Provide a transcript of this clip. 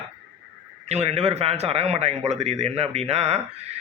இவங்க ரெண்டு பேரும் ஃபேன்ஸும் அடங்க மாட்டாங்க போல தெரியுது. என்ன அப்படின்னா,